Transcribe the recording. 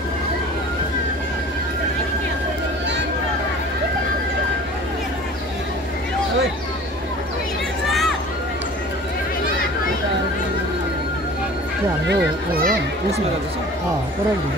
त्यो हाम्रो हो। त्यसमा जाँदैछ? अँ।